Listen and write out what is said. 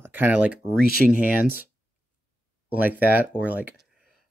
Kind of like reaching hands like that, or like